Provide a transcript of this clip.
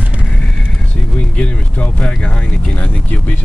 See if we can get him his 12-pack of Heineken. I think he'll be